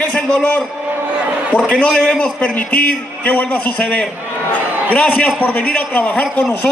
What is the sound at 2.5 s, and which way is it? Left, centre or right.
A man's voice, left.